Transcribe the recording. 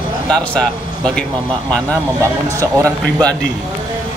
Tarsa, bagaimana membangun seorang pribadi.